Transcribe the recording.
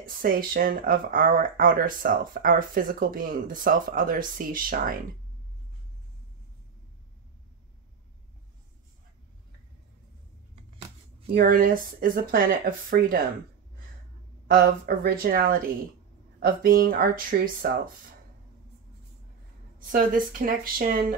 Of our outer self, our physical being, the self others see shine. Uranus is a planet of freedom, of originality, of being our true self. So this connection